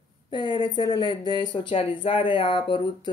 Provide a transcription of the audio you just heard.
Pe rețelele de socializare a apărut